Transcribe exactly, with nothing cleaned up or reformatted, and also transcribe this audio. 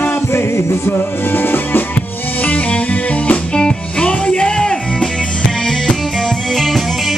My baby's love. Oh yeah!